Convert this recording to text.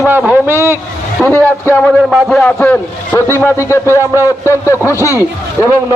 ভৌমিক, তিনি আজকে আমাদের মাঝে আছেন। প্রতিমাদিকে পেয়ে আমরা অত্যন্ত খুশি এবং।